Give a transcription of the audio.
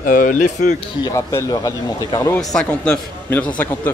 Les feux qui rappellent le rallye de Monte Carlo, 59, 1959.